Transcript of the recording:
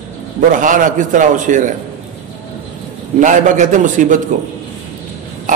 बुरहाना किस तरह वो शेर है। नाइबा कहते हैं मुसीबत को।